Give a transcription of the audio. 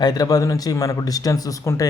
హైదరాబాద్ నుంచి మనకు డిస్టెన్స్ చూసుకుంటే.